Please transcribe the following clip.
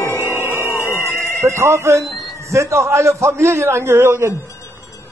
Betroffen sind auch alle Familienangehörigen.